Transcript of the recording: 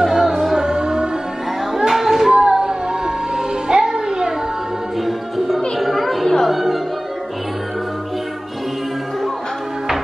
Mario.